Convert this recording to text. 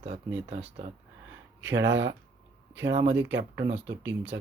नेता असतात. खेळामध्ये कॅप्टन असतो टीमचा.